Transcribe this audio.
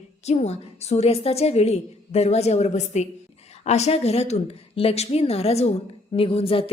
किंवा सूर्यास्ताच्या वेळी दरवाजावर बसते, अशा घरातून लक्ष्मी नाराज होऊन निघून जाते.